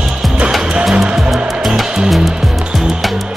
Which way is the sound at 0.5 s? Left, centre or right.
Centre.